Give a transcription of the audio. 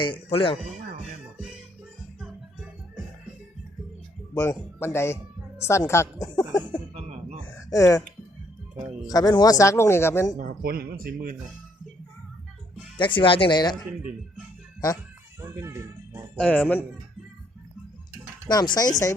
พอเรื่อง เบิ่งบันไดสั้นคัก เออ คันเป็นหัวสักลงนี่ก็เป็น หน้าฝนมันสิมื่นเนาะ จักสิว่าจังไดนะ มันเป็นดิน ฮะ มันเป็นดิน เออ มันน้ำใสใส